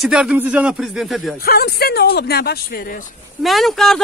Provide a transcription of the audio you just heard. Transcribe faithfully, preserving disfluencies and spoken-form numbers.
Dərdimizi cənab prezidentə deyək. Xanım, sizə nə olub, nə baş verir? Mənim qardaşım.